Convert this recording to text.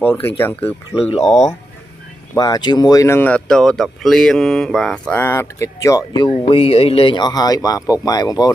ប្អូនឃើញចឹងគឺភ្លឺល្អបាទជាមួយនឹងតទឹកភ្លៀងបាទស្អាតកញ្ចក់ UV អីលេងអស់ហើយបាទពុកម៉ែបងប្អូន។